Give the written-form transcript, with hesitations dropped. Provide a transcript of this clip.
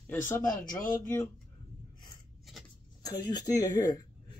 If somebody drug you, because you still here.